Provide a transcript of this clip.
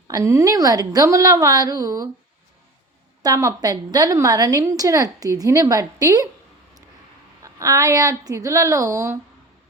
అన్ని వర్గముల వారు తమ పెద్దలు మరణించిన తిథిని బట్టి ఆయా తిథులలో.